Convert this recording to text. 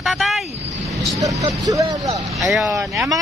Tatay! Mr. Cachuela. Ayun. Mga